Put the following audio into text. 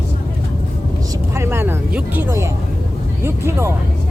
18만원. 6kg에. 6kg.